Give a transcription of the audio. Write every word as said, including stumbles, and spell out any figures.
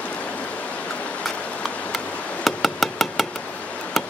(no speech)